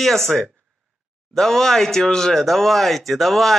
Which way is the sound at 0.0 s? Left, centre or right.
Centre.